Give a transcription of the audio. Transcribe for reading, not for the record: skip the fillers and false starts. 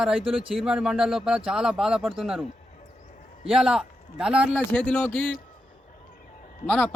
రైతులు చీర్మాడి మండలం లోపల చాలా బాధపడుతున్నారు. ఇవాళ దళారుల చేతిలోకి మన